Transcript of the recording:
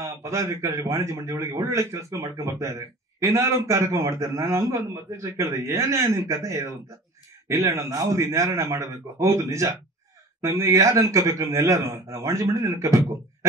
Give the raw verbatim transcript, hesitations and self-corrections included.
ಪದಾಧಿಕಾರಿ ವಾಣಿಜ್ಯ ಮಂಡಳಿ ಒಳಗೆ ಒಳ್ಳೊಳ್ಳೆ ಕೆಲಸ ಮಾಡ್ಕೊಂಡ್ ಬರ್ತಾ ಇದ್ದಾರೆ. ಏನಾದ್ರು ಒಂದು ಕಾರ್ಯಕ್ರಮ ಮಾಡ್ತಾರೆ. ನಾನು ಹಂಗ ಒಂದು ಅಧ್ಯಕ್ಷ ಕೇಳಿದೆ, ಏನೇ ನಿನ್ ಕತೆ ಇದು ಅಂತ. ಇಲ್ಲ ಅಣ್ಣ, ನಾವು ಇನ್ಯಾರಣ ಮಾಡಬೇಕು. ಹೌದು ನಿಜ, ನಮ್ಗೆ ಯಾರು ನೆನ್ಕೋಬೇಕು? ನಮ್ನೆಲ್ಲರೂ ವಾಣಿಜ್ಯ ಮಂಡಳಿ ನೆನ್ಕೋಬೇಕು.